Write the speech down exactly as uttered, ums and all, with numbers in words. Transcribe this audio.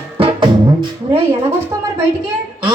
ఒరే, ఎలాగొస్తావు మరి బయటికి?